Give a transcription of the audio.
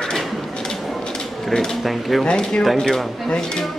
Great, thank you. Thank you. Thank you, ma'am. Thank you.